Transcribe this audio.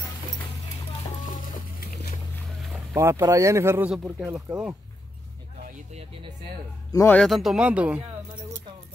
Vamos a esperar a Jennifer Russo porque se los quedó. El caballito ya tiene sed. No, allá están tomando. No le gusta.